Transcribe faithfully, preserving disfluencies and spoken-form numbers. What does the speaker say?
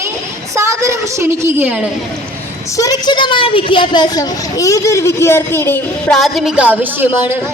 സാദരം ക്ഷണിക്കുകയാണ്. സുരക്ഷിതമായ വിദ്യാഭ്യാസം ഏതൊരു വിദ്യാർത്ഥിയുടെയും പ്രാഥമിക ആവശ്യമാണ്.